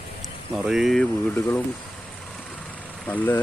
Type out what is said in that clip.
നിറയെ വീടുകളും നല്ല.